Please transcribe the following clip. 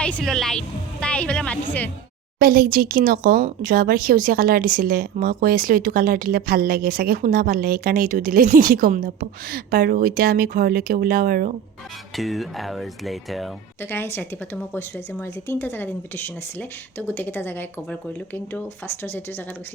আহিছিলোঁ লাইট, তাই আহি পেলাই মাতিছে। বেলেগ যি কি নকওঁ, যোৱাবাৰ সেউজীয়া কালাৰ দিছিলে। মই কৈ আছিলোঁ এইটো কালাৰ দিলে ভাল লাগে, চাগে শুনা পালে, সেইকাৰণে এইটো দিলে নেকি গম নাপাওঁ। বাৰু, এতিয়া আমি ঘৰলৈকে ওলাওঁ আৰু। 2 hours later. তো গাইজ, ৰাতিপুৱাতো মই কৈছোৱে যে মোৰ আজি তিনিটা জেগাত ইনভিটেশ্যন আছিলে। তো গোটেইকেইটা জেগাই কভাৰ কৰিলোঁ, কিন্তু ফাৰ্ষ্টৰ যিটো জেগাত গৈছিলোঁ।